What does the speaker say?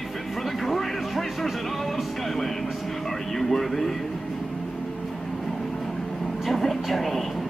Fit for the greatest racers in all of Skylands. Are you worthy? To victory.